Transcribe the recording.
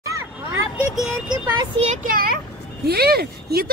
आपके गियर के पास ये क्या है? ये तो।